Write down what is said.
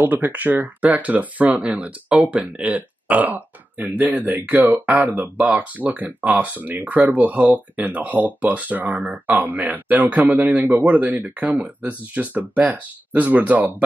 Build-A-Picture. Back to the front and let's open it up. And there they go, out of the box, looking awesome. The Incredible Hulk and the Hulkbuster armor. Oh man, they don't come with anything, but what do they need to come with? This is just the best. This is what it's all about.